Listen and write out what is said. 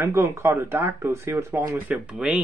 I'm going to call the doctor, see what's wrong with your brain.